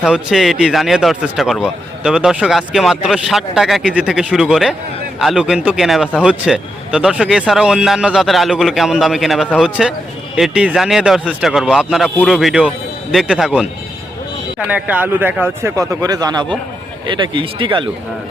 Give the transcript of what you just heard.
হচ্ছে এটি জানিয়ে দেওয়ার চেষ্টা করব। তবে দর্শক, আজকে মাত্র 60 টাকা কেজি থেকে শুরু করে আলু কিন্তু কেনা বেচা হচ্ছে। তো দর্শক, এছাড়াও অন্যান্য জাতের আলুগুলো কেমন দামে কেনা বেচা হচ্ছে এটি জানিয়ে দেওয়ার চেষ্টা করব। আপনারা পুরো ভিডিও দেখতে থাকুন। এখানে একটা আলু দেখা হচ্ছে, কত করে জানাবো। এটা কি স্টিক আলু?